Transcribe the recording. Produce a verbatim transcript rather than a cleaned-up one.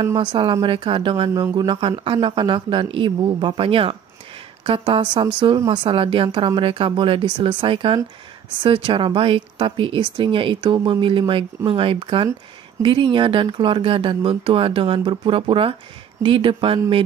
Masalah mereka dengan menggunakan anak-anak dan ibu bapanya. Kata Samsul, masalah di antara mereka boleh diselesaikan secara baik, tapi istrinya itu memilih mengaibkan dirinya dan keluarga dan mentua dengan berpura-pura di depan media.